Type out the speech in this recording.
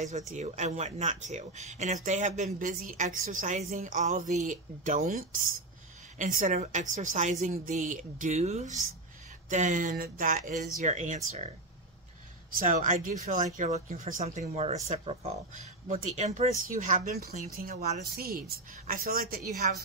With you and what not to. And if they have been busy exercising all the don'ts instead of exercising the do's, then that is your answer. So I do feel like you're looking for something more reciprocal. With the Empress, you have been planting a lot of seeds. I feel like that you have